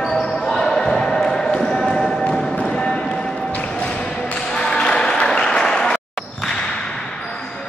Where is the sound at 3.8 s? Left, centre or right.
Left.